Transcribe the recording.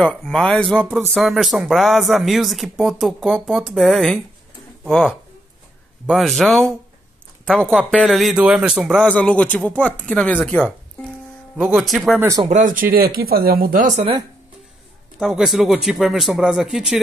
Ó, mais uma produção emersonbrasamusic.com.br, hein? Ó, banjão. Tava com a pele ali do Emerson Brasa, logotipo, pô, aqui na mesa aqui, ó. Logotipo Emerson Brasa, tirei aqui, fazer a mudança, né? Tava com esse logotipo Emerson Brasa aqui, tirei.